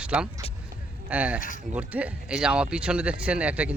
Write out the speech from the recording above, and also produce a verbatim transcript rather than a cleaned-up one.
আসলাম হ্যাঁ ঘুরতে। এই যে আমার পিছনে দেখছেন একটা কিন্তু।